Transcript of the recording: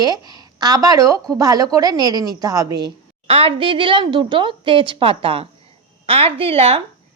আবারও খুব ভালো করে নেড়ে নিতে হবে। আর দিয়ে দিলাম দুটো তেজপাতা, আর দিলাম।